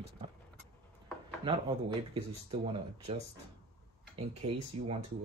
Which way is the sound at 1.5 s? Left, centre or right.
Centre.